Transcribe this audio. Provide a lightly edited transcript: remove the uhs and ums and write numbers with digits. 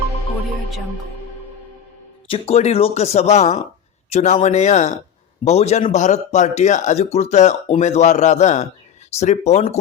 Audio Jungle. Chikkodi Lok Sabha ಚುನಾವಣೆಯ ಬಹುಜನ್ ಭಾರತ್ ಪಾರ್ಟಿಯ ಅಧಿಕೃತ ಉಮೇದುವಾರರಾದ ಶ್ರೀ ಪವನ್.